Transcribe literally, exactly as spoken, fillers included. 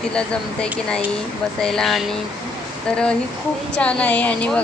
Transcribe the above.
तिला जमतंय की नाही बसायला. आणि तर ही खूप छान आहे आणि.